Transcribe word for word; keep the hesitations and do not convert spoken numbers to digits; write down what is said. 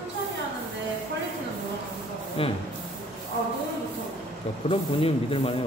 천천히 하는데 퀄리티는 너무 좋더라고요. 응. 아, 너무 좋더라고요. 그러니까 그런 분이 믿을 만해요.